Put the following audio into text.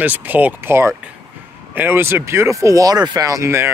Is Polk Park. And it was a beautiful water fountain there.